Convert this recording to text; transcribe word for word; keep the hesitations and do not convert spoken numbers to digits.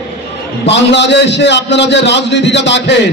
বাংলাদেশে আপনারা যে রাজনীতিটা দেখেন।